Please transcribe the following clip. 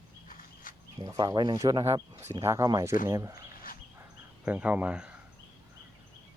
เดี๋ยวฝากไว้หนึ่งชุดนะครับ สินค้าเข้าใหม่ชุดนี้ เพิ่งเข้ามา